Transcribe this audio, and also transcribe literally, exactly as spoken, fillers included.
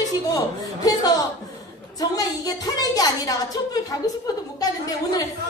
주시고 그래서 정말 이게 탄핵이 아니라 촛불 가고 싶어도 못 가는데 오늘.